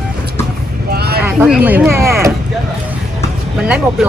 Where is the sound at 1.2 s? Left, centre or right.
Centre.